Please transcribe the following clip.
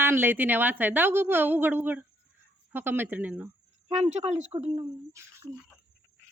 आणलंय तिने वाचाय. दाव ग, उघड उघड. हो का मैत्रिणींनो? हे आमच्या कॉलेजकडून.